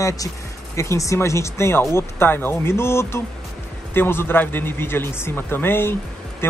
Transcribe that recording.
Porque aqui em cima a gente tem, ó, o uptime, ó, 1 minuto. Temos o drive da NVIDIA ali em cima também.